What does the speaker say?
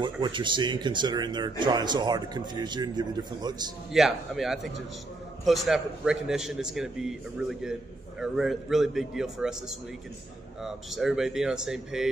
What you're seeing, considering they're trying so hard to confuse you and give you different looks? Yeah, I mean, I think just post-snap recognition is going to be a really good, a really big deal for us this week, and just everybody being on the same page.